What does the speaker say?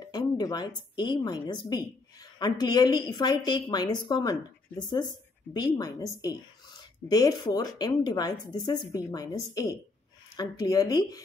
M divides A minus B. And clearly if I take minus common, this is B minus A. Therefore, M divides, this is B minus A. And clearly